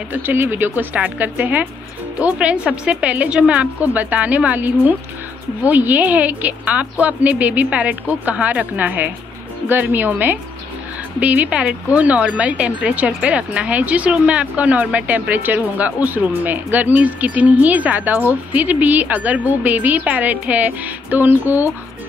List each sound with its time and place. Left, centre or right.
0.1 s a woman's voice: right